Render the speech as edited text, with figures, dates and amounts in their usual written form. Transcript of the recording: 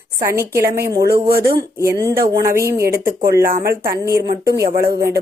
சனிக்கிழமை முழுவதும் எந்த உணவையும் எடுத்துக்கொள்ளாமல் தண்ணீர் மட்டும் எவ்வளவு வேண்டும்.